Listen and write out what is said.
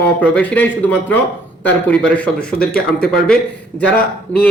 প্রবাসীরাই শুধুমাত্র তার পরিবারের সদস্যদেরকে আনতে পারবে। যারা নিয়ে।